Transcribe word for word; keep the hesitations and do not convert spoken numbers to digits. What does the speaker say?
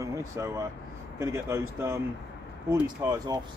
We? So uh, going to get those done. All these tyres off.